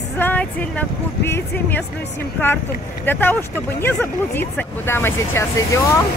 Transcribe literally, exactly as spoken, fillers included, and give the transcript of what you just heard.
Обязательно купите местную сим-карту для того, чтобы не заблудиться. Куда мы сейчас идем?